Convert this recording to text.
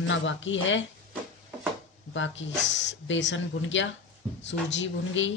भुनना बाकी है, बाकी बेसन भुन गया, सूजी भुन गई।